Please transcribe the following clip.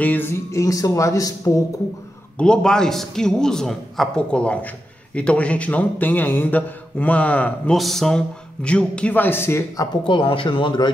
13 em celulares Poco globais que usam a Poco Launcher. Então a gente não tem ainda uma noção de o que vai ser a Poco Launcher no Android.